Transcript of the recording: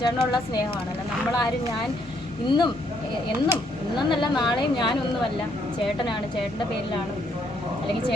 ചേട്ടനുള്ള സ്നേഹമാണല്ലോ. നമ്മളാരും, ഞാൻ ഇന്നും എന്നും ഇന്നെന്നല്ല നാളെയും ഞാനൊന്നുമല്ല, ചേട്ടനാണ്, ചേട്ടന്റെ പേരിലാണ്, അല്ലെങ്കിൽ.